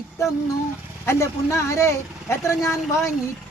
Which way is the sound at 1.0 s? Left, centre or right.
Left.